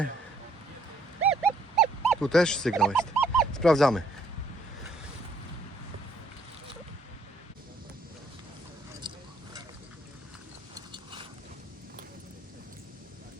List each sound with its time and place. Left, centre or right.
1.2 s wild animals: centre
9.0 s a sound: centre
10.8 s mechanisms: centre